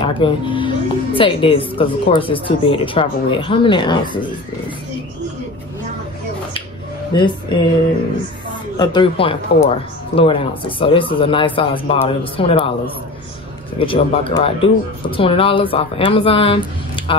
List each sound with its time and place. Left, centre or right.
0.0 s speech: centre
8.7 s speech: centre